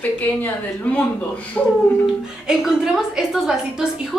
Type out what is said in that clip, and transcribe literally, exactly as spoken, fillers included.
Pequeña del mundo. Uh, encontramos estos vasitos y